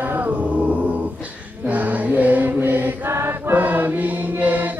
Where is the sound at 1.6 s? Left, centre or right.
Right.